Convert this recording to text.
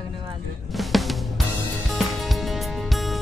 लगने वाली।